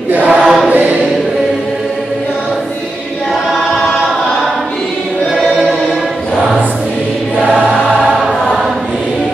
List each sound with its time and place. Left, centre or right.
0.1 s choir: right
0.4 s choir: centre
0.7 s choir: right
5.4 s chant: centre